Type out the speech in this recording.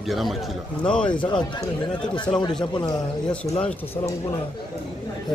Diana Makila. Non, ezaka mpona Diana te, tosala yango déjà mpona ya Solange, tosala yango mpona.